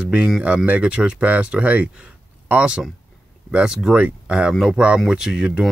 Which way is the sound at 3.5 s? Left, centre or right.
Centre.